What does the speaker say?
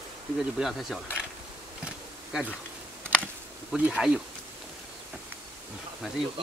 这个就不要太小了，盖住，估计还有，反正有。